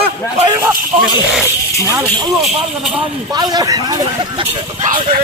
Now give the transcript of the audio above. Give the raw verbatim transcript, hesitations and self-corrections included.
மேல, ஐயோ, பாருங்க, பாருங்க. பாருங்க.